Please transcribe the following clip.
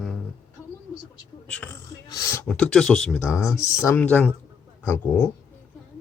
오늘 특제 소스입니다. 쌈장하고.